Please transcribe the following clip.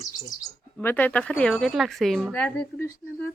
બતાય તો ખરી હવે કેટલાક છે એમાં. રાધે કૃષ્ણ.